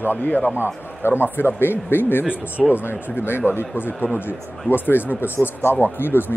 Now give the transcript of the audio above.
Ali era uma feira bem, bem menos pessoas, né? Eu estive lendo ali coisa em torno de 2, 3 mil pessoas que estavam aqui em